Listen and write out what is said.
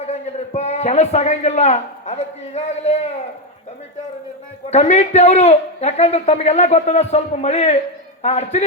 ಆಗಂಗಿಲ್ರಿಪ್ಪ. ಕೆಲಸ ಆಗಂಗಿಲ್ಲ. ಅದಕ್ಕೆ ಈಗಾಗಲೇ ಕಮಿಟಿ ಅವರು ನಿರ್ಣಯ ಕಮಿಟಿ ಅವರು, ಯಾಕಂದ್ರೆ ತಮಗೆಲ್ಲ ಗೊತ್ತದ, ಸ್ವಲ್ಪ ಮಳಿ ಅಡಚಣೆ.